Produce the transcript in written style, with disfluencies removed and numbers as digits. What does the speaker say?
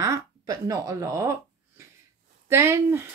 But not a lot. Then